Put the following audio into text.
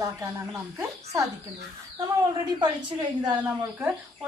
ആക്കാനാണ് നമുക്ക് സാധിക്കുന്നത്. നമ്മൾ ഓൾറെഡി പഠിച്ചു കഴിഞ്ഞതാണ്. നമ്മൾക്ക്.